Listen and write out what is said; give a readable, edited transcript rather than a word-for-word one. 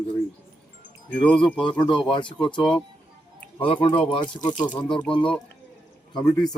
జరిగింది. ఈరోజు 11వ వార్షికోత్సవం. 11వ వార్షికోత్సవ సందర్భంలో కమిటీ.